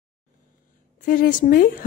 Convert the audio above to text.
फिर इसमें